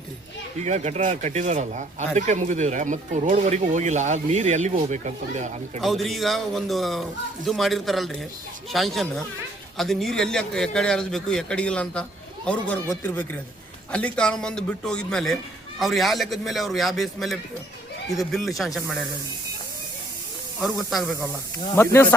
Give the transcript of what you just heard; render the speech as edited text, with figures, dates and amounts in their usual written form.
ಈಗ ಗಟ್ರ ಕಟ್ಟಿದಾರಲ್ಲ, ಅದಕ್ಕೆ ಮುಗಿದಿದ್ರೆ ಮತ್ತೆ ರೋಡ್ವರೆಗೂ ಹೋಗಿಲ್ಲ, ಆ ನೀರು ಎಲ್ಲಿಗೆ ಹೋಗ್ಬೇಕಂತಂದು ಅನ್ಕೊಂಡು. ಹೌದ್ರಿ, ಈಗ ಒಂದು ಇದು ಮಾಡಿರ್ತಾರಲ್ರಿ ಶಾಂಕ್ಷನ್, ಅದು ನೀರು ಎಲ್ಲಿ ಎಕಡೆ ಹರಿಸ್ಬೇಕು, ಎಕಡೆ ಇಲ್ಲ ಅಂತ ಅವ್ರಿಗೆ ಗೊತ್ತಿರ್ಬೇಕ್ರಿ. ಅದು ಅಲ್ಲಿಗೆ ತಗೊಂಬಂದು ಬಿಟ್ಟು ಹೋಗಿದ್ಮೇಲೆ ಅವ್ರು ಯಾವ ಲೆಕ್ಕದ ಮೇಲೆ, ಅವ್ರು ಯಾವ ಬೇಸ್ ಮೇಲೆ ಇದು ಬಿಲ್ ಶಾಂಕ್ಷನ್ ಮಾಡ್ಯಾರ, ಅವ್ರಿಗೆ ಗೊತ್ತಾಗ್ಬೇಕಲ್ಲ. ಮತ್ ನೀವು.